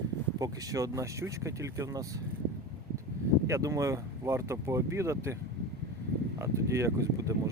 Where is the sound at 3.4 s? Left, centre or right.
Centre.